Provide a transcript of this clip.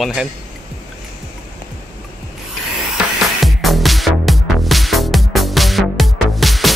One hand.